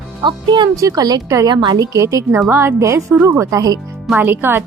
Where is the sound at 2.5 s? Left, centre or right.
Right.